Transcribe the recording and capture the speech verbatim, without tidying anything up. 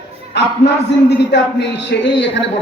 আপনার জিন্দিগিতে আপনি সে এই এখানে।